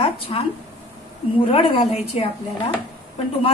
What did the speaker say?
छान मुरड घालायची आपल्याला, पण तुम्हाला.